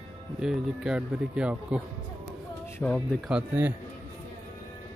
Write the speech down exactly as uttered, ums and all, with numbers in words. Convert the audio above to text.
ये जी कैडबरी के आपको शॉप दिखाते हैं।